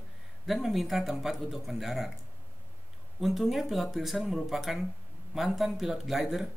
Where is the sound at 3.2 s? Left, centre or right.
Centre.